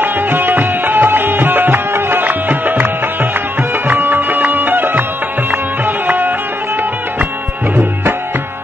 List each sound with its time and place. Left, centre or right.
0.0 s music: right